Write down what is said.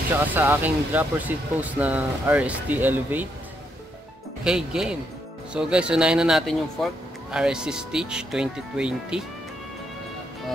Tsaka sa aking dropper seat post na RST Elevate. Okay, game. So guys, unahin na natin yung fork, RST Stitch 2020.